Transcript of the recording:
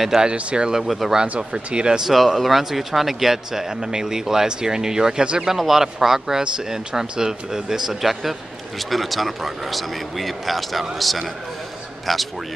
Digest here with Lorenzo Fertitta. So, Lorenzo, you're trying to get MMA legalized here in New York. Has there been a lot of progress in terms of this objective? There's been a ton of progress. I mean, we passed out of the Senate past 4 years.